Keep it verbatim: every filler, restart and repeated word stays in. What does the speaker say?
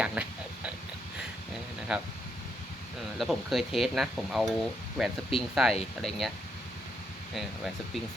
นะ นะครับ เออแล้วผมเคย test นะ ผมเอาแหวนสปริงใส่อะไรเงี้ย เออแหวนสปริง